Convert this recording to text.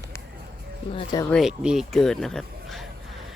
น่าจะเบรกดีเกินนะครับ